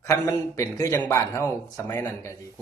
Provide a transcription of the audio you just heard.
คันมันเป็นคือจั่งบ้านเฮาสมัยนั้นก็สิ